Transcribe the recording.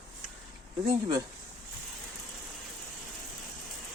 Dediğim gibi.